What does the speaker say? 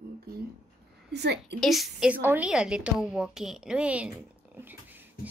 Working. It's like It's only a little working. Wait.